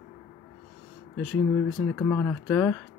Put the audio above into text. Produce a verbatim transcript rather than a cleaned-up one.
Da schieben wir ein bisschen die Kamera nach da.